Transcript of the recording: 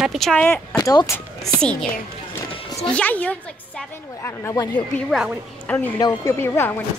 Happy Chaya, adult, senior. So yeah. Like 7. I don't know when he'll be around. I don't even know if he'll be around when he's